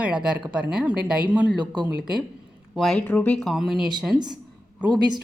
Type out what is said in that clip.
அழகாக இருக்குது பாருங்கள். அப்படியே டைமண்ட் லுக் உங்களுக்கு. White ruby combinations, Ruby.